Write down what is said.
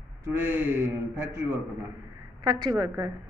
Today, factory worker, ma'am. Factory worker.